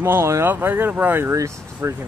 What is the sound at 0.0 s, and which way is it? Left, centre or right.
Speech, right.